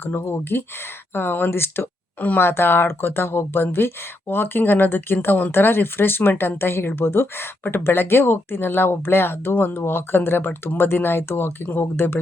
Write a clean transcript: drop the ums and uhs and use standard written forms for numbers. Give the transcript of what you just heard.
ಹೋಗಿ ಒಂದಿಷ್ಟು ಮಾತಾಡ್ಕೋತಾ ಹೋಗಿ ಬಂದ್ವಿ. ವಾಕಿಂಗ್ ಅನ್ನೋದಕ್ಕಿಂತ ಒಂಥರ ರಿಫ್ರೆಶ್ಮೆಂಟ್ ಅಂತ ಹೇಳ್ಬೋದು. ಬಟ್ ಬೆಳಗ್ಗೆ ಹೋಗ್ತೀನಲ್ಲ ಒಬ್ಬಳೇ, ಅದು ಒಂದು ವಾಕ್ ಅಂದರೆ. ಬಟ್ ತುಂಬ ದಿನ ಆಯಿತು ವಾಕಿಂಗ್ ಹೋಗದೆ.